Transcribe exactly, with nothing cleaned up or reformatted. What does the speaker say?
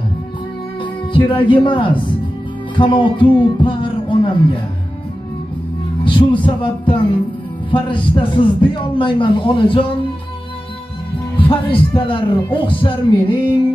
Kerak emas qanotu par onamga. Shul sababdan farishtasiz deyolmayman onajon. Farishtalar o'xshar mening.